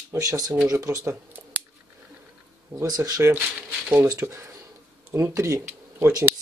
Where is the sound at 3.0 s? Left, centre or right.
Right.